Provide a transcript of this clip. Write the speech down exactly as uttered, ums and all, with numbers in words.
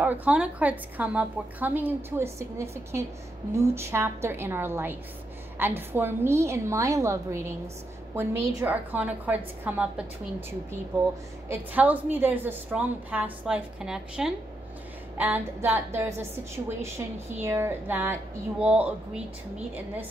Arcana cards come up, we're coming into a significant new chapter in our life. And for me, in my love readings, when major arcana cards come up between two people, it tells me there's a strong past life connection and that there's a situation here that you all agreed to meet in this